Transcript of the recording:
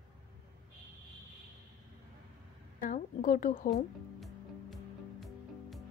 Now go to home.